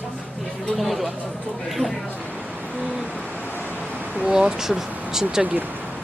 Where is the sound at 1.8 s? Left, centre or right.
Right.